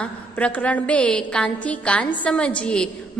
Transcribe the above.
પ્રકરણ 2, કાનથી કાન સમજીએ.